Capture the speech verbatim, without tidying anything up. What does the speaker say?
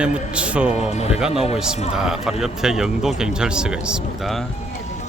무초 노래가 나오고 있습니다. 바로 옆에 영도경찰서가 있습니다.